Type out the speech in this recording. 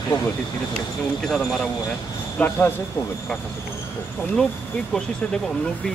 Covid. Serious cases है, उनके साथ हमारा वो है। काठा से कोविड। काठा से कोविड। तो हम लोग की कोशिश है, देखो हम लोग भी।